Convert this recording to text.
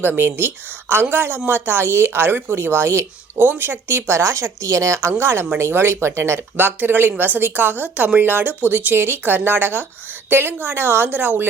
தீபமேந்தி அங்காளம்மா தாயே அருள் புரிவாயே, ஓம் சக்தி பராசக்தி என அங்காளம்மனை வழிபட்டனர். பக்தர்களின் வசதிக்காக தமிழ்நாடு, புதுச்சேரி, கர்நாடகா, தெலுங்கானா, ஆந்திரா உள்ளிட்ட